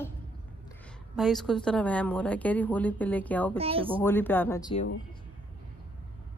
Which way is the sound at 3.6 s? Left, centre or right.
Centre.